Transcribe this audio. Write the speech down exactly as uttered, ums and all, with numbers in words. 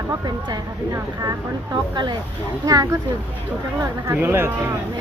ก็เป็นใจค่ะพี่น้องค่ะฝนตกก็เลย งานก็ถือถูกยกเลิกนะคะ ถูกยกเลิก พี่น้อง.